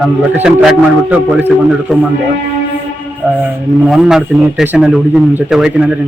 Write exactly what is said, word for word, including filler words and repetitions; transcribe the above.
ನಾನು location track ಮಾಡಿಬಿಟ್ಟು ಪೊಲೀಸರು ಬಂದು ಹಿಡ್ಕೊಂಬಂದು, ನಿಮ್ಮನ್ನ ಒಂದ್ ಮಾಡ್ತೀನಿ, ಸ್ಟೇಷನಲ್ಲಿ ಹುಡುಗಿ ನಿಮ್ಮ ಜೊತೆ ಹೋಯ್ತೀನಿ ಅಂದ್ರೆ.